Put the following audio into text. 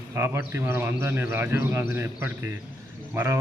కాబట్టి మనం అందరినీ రాజీవ్ గాంధీని ఎప్పటికీ.